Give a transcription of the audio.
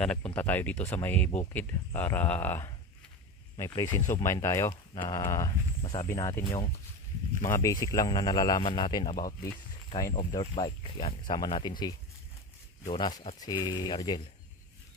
Nagpunta tayo dito sa may bukid para may presence of mind tayo na masabi natin yung mga basic lang na nalalaman natin about this kind of dirt bike. Yan, kasama natin si Jonas at si Argel.